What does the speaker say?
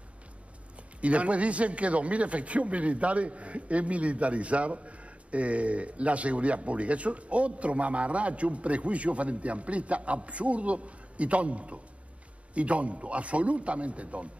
Y después dicen que 2.000 efectivos militares es militarizar la seguridad pública. Eso es otro mamarracho, un prejuicio frente amplista absurdo y tonto. Y tonto, absolutamente tonto.